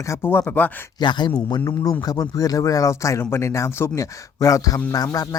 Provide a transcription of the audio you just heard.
ครับเพราะว่าแบบว่าอยากให้หมูมันนุ่มๆครับเพื่อนๆแล้วเวลาเราใส่ลงไปในน้ำซุปเนี่ยเวลาเราทำน้ำราดหน้า